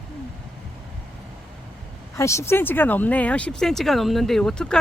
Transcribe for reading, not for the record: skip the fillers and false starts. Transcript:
한 10cm가 넘네요. 10cm가 넘는데 요거 특가.